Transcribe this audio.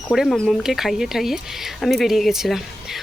করে মাম্মামকে খাইয়ে ঠাইয়ে আমি বেরিয়ে গেছিলাম।